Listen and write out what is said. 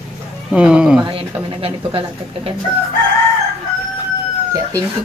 Mapabahayan kami na ganito kalaki at kaganda. Kaya thank you.